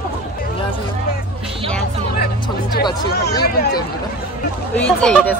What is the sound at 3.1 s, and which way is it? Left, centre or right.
Speech, left.